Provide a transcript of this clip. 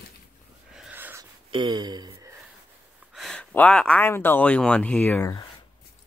Why I'm the only one here?